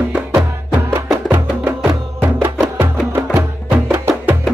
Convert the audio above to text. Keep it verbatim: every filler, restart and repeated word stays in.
(no speech)